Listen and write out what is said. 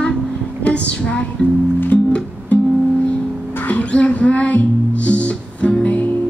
Is right. Keep a place for me.